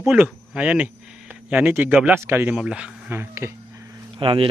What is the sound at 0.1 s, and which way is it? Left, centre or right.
Speech, right.